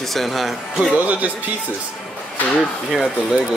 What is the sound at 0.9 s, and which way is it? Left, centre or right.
Speech, right.